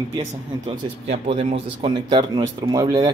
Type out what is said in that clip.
Limpieza. Entonces ya podemos desconectar nuestro mueble de